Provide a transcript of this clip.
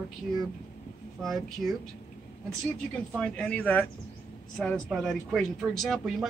Cubed, 5 cubed, and see if you can find any that satisfy that equation. For example, you might